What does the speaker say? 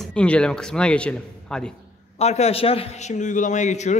İnceleme kısmına geçelim. Hadi. Arkadaşlar, şimdi uygulamaya geçiyoruz.